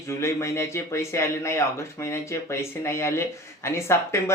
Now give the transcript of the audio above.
जुलै महिन्याचे पैसे आले नाही, ऑगस्ट महिन्याचे पैसे नाही आले आणि सप्टेंबर.